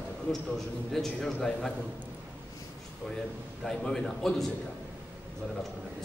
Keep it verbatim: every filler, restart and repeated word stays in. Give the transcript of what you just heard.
Ono što želim reći još da je nakon što je ta imovina oduzeta Zagrebačkoj.